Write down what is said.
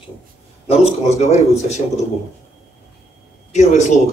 На русском разговаривают совсем по-другому. Первое слово,